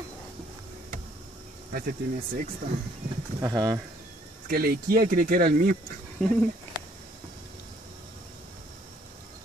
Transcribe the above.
Este tiene sexta. Ajá. Es que le creí que era el mío.